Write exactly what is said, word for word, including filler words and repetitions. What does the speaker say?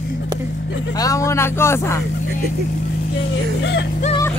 Hagamos una cosa.